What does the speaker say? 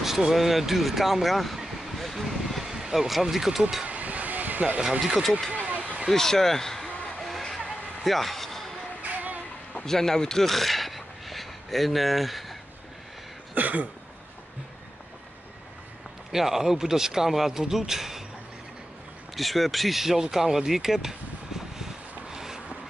Het is toch een dure camera. Oh, gaan we die kant op? Nou, dan gaan we die kant op. Dus ja, we zijn nou weer terug. En ja, hopen dat de camera het nog doet. Het is precies dezelfde camera die ik heb.